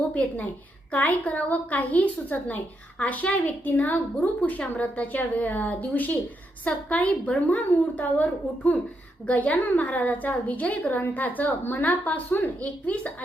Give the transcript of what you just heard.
झोप येत नाही, काय करावं काहीही सुचत नाही, अशा व्यक्तीनं गुरुपुष्यामृताच्या दिवशी सकाळी ब्रह्ममुहूर्तावर उठून गजानन महाराजाचा विजय ग्रंथाचं मनापासून 21.